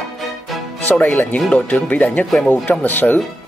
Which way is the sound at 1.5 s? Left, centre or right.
Left.